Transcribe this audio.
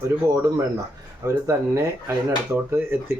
ഒരു ബോർഡും വേണ്ട, അവർ തന്നെ അതിനടുത്തോട്ട് എത്തി.